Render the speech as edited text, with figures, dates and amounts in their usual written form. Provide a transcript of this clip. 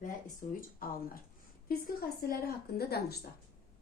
və SO3 alınır. Fiziki xassələri haqqında danışsaq.